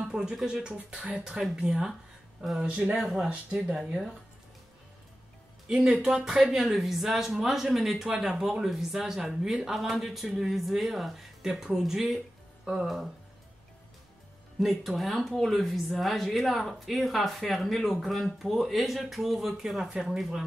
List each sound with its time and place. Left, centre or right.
0.1 s speech: centre
0.7 s speech: right
2.6 s speech: right
3.0 s speech: centre
3.3 s speech: right
5.7 s speech: centre
14.6 s speech: centre